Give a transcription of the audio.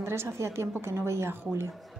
Andrés hacía tiempo que no veía a Julio.